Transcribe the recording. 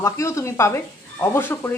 আমাকেও তুমি পাবে অবশ্য করে।